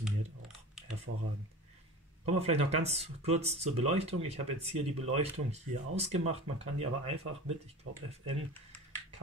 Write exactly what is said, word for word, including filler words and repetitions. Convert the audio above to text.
Funktioniert auch hervorragend. Kommen wir vielleicht noch ganz kurz zur Beleuchtung. Ich habe jetzt hier die Beleuchtung hier ausgemacht. Man kann die aber einfach mit, ich glaube, F N